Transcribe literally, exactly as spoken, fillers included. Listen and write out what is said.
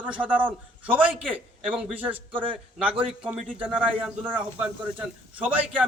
জনসাধারণ সবাইকে এবং বিশেষ করে নাগরিক কমিটি যারা এই আন্দোলনের আহ্বান করেছেন সবাইকে।